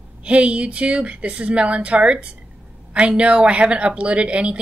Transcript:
Hey YouTube, this is Melon Tart. I know I haven't uploaded anything.